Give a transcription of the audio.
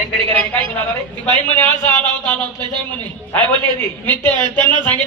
कडे करायची काय गुन्हा रे? ती बाई म्हणे असं आला होता, आला होता जाय म्हणे. काय बोलली ती? मी त्यांना सांगितलं.